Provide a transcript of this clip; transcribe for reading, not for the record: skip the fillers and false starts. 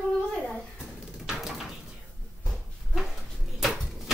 What was I that? Me too. Me too.